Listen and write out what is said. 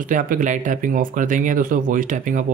दोस्तों यहाँ पे glide typing of कर देंगे। दोस्तों वॉइस टाइपिंग आप।